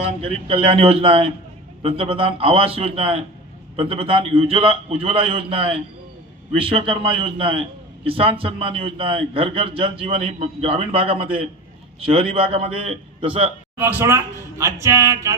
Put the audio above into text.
गरीब कल्याण योजना आहे, पंतप्रधान आवास योजना आहे, पंतप्रधान उज्ज्वला उज्ज्वला योजना आहे, विश्वकर्मा योजना आहे, किसान सन्मान योजना आहे, घर घर जल जीवन ही ग्रामीण भागामध्ये, शहरी भागामध्ये जसं भाग सोडा आजच्या.